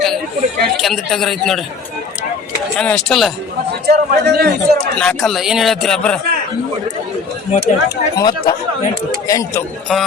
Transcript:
ಕೆಂದ ಟಗರ್ ಐತಿ ನೋಡ್ರಿ. ನಾನು ಎಷ್ಟಲ್ಲ? ನಾಲ್ಕಲ್ಲ. ಏನು ಹೇಳತ್ತೀರ ಅಬ್ಬರ? 38.